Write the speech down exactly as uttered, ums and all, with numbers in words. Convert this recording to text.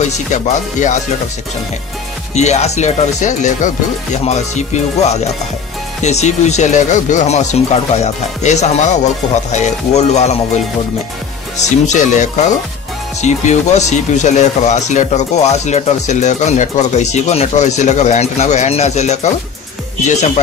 इसी के बाद ये ऑसिलेटर सेक्शन है। ये ऑसिलेटर से लेकर फिर ये हमारा C P U को आ जाता है। ये C P U से लेकर फिर हमारा सिम कार्ड को आ जाता है। ऐसा हमारा वर्क होता है ओल्ड वाला मोबाइल बोर्ड में। सिम से लेकर C P U को, C P U से लेकर ऑसिलेटर को, ऑसिलेटर से लेकर नेटवर्क आई सी को, नेटवर्क आई सी से लेकर एंटीना को, एंटीना से लेकर G S M.